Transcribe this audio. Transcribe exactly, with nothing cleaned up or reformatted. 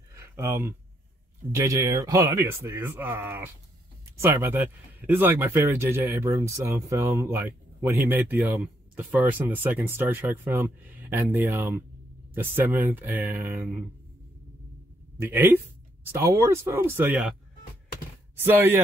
Um, J J Abrams. Hold on, I need to sneeze. Ah, sorry about that. This is like my favorite J J Abrams um, film. Like when he made the um the first and the second Star Trek film, and the um the seventh and the eighth Star Wars film. So yeah, so yeah.